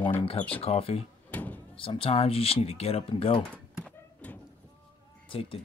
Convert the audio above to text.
Morning cups of coffee. Sometimes you just need to get up and go. Take the